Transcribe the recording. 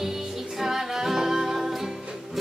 いから。